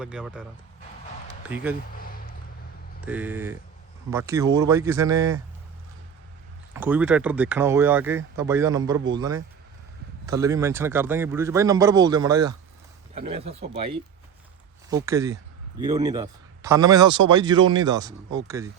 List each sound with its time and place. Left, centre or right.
0.0 s speech: centre
1.5 s speech: centre
3.1 s a man's voice: centre
6.7 s a man's voice: centre